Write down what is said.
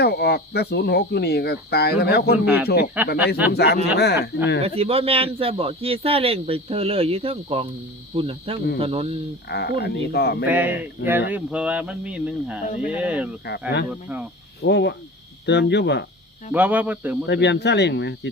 ออกแต่06อยู่นี่ก็ตายแล้วคนมีโชคบันได03สิมา เออ ก็สิบ่แม่นซะบ่ขี่ซาเล้งไปเทอเลยอยู่เทิงกองพุ่นน่ะเทิงถนน อันนี้ก็ไม่ แต่ แน่ อย่าลืมเพราะว่ามันมี15นี่ ครับ ไอ้รถเฮา โอ้เติมอยู่บ่ บ่เติมบ่ ทะเบียนซาเล้งไหมสิ